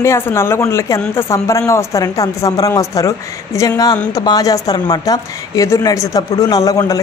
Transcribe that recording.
అసలు నల్లగొండలకి ఎంత సంబరంగా వస్తారంటే అంత సంబరంగా వస్తారు. నిజంగా అంత బాగా చేస్తారనమాట. ఎదురు నడిచేటప్పుడు నల్లగొండలకి.